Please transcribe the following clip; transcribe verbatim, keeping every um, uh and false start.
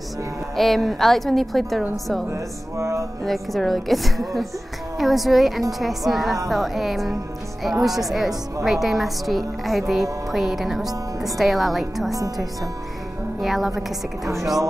Um, I liked when they played their own songs because they're really good. It was really interesting, and I thought um, it was just, it was right down my street how they played, and it was the style I liked to listen to, so yeah, I love acoustic guitars.